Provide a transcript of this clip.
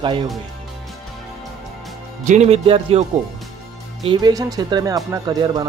आए हुए। जिन विद्यार्थियों को एविएशन क्षेत्र में अपना करियर बनाना।